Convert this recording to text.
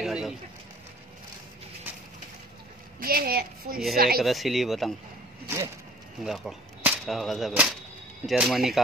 ये है फुल। ये है एक रसीली पतंग, देखो क्या गजब है, जर्मनी का।